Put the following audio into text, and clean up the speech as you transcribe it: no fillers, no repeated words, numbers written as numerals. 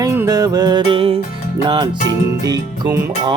நிறைந்தவரே, நான் சிந்திக்கும்.